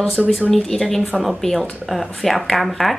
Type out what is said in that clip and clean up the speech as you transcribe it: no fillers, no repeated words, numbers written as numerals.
Sowieso niet iedereen van op beeld of ja, op camera.